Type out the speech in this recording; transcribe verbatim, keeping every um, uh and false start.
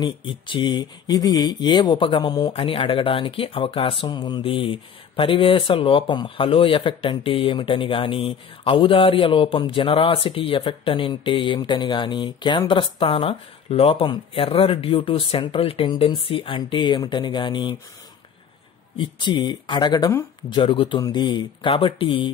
ఇచ్చి ఇది ఏ ఉపగమము అని అడగడానికి అవకాశం ఉంది. పరివేశ లోపం హలో ఎఫెక్ట్ అంటే ఏమిటని గాని, ఔదార్య లోపం జనరాసిటీ ఎఫెక్ట్ అని అంటే ఏమిటని గాని, కేంద్రస్థాన లోపం error due to central tendency అంటే ఏమిటని గాని ఇచ్చి అడగడం జరుగుతుంది. కాబట్టి.